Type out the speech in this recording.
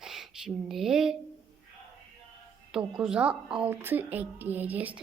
Şimdi 9'a 6 ekleyeceğiz.